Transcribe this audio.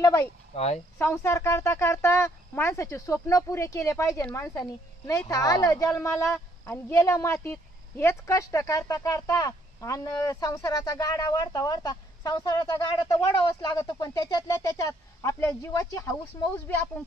By. काय? संसार करता करता माणसाचे स्वप्न पुरे केले पाहिजे माणसानी, नाही तर आलं जन्माला आणि गेलं मातीत. हेच कष्ट करता करता आणि संसाराचा गाडा वाढता वाढता, संसाराचा गाडा तर वाढावाच लागतो, पण त्याच्यातल्या त्याच्यात आपल्या जीवाची हाऊस मौस बी आपण.